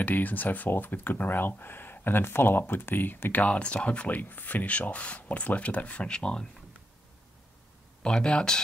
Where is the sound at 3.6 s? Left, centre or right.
Left.